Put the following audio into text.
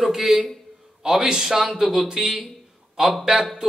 কে অবিশ্রান্ত গতি, অব্যক্ত।